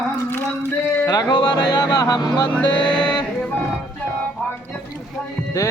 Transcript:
वंदे. रघुवरयमहं वन्दे. देवाच्या भाग्यसिद्धये.